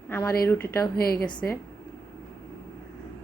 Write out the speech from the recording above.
আমার এই রুটিটাও হয়ে গেছে।